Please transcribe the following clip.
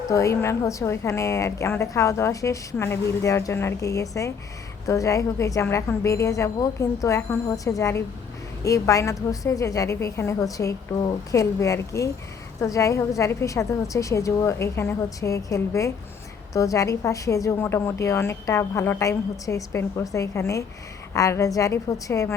তো ইমরান হচ্ছে ওইখানে আর কি আমাদের খাওয়া দাওয়া শেষ, মানে বিল দেওয়ার জন্য আর কি গেছে। তো যাই হোক, এই যে আমরা এখন বেরিয়ে যাব, কিন্তু এখন হচ্ছে জারিফ এই বায়না ধরছে যে জারিফ এখানে হচ্ছে একটু খেলবে আর কি। তো যাই হোক, জারিফের সাথে হচ্ছে সেজু এখানে হচ্ছে খেলবে। তো জারিফ আর সেজু মোটামুটি অনেকটা ভালো টাইম হচ্ছে স্পেন্ড করছে এখানে। আর জারিফ হচ্ছে।